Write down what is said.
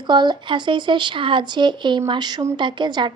অ্যাসেসের সাহায্যে এই মাশরুমটাকে।